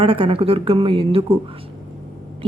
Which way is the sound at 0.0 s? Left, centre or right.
Right.